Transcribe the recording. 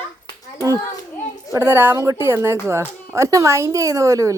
ഇവിടുത്തെ രാമൻകുട്ടി എന്നേക്കുവാ, ഒന്നെ മൈൻഡ് ചെയ്യുന്ന പോലും.